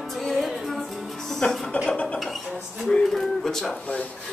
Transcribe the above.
What's up, bud?